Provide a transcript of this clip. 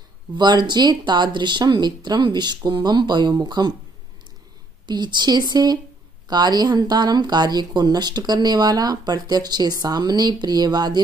वर्जे तादृशम मित्रम विषकुंभम पयोमुखम। पीछे से कार्यहंतारम कार्य को नष्ट करने वाला, प्रत्यक्ष सामने प्रियवादी।